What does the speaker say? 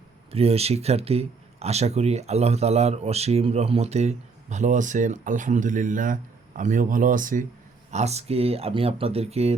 প্রিয় শিক্ষার্থী, আশা করি আল্লাহ তালার অসীম রহমতে ভালো আছেন। আলহামদুলিল্লাহ, আমিও ভালো আছি। আজকে আমি আপনাদেরকে